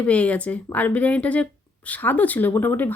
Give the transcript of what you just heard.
পেয়ে গেছে। আর বিরিয়ানিটা যে স্বাদও ছিল মোটামুটি।